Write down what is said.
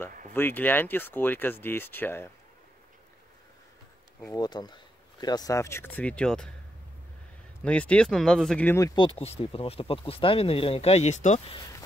Вы гляньте, сколько здесь чая. Вот он, красавчик, цветет. Но, естественно, надо заглянуть под кусты, потому что под кустами наверняка есть то,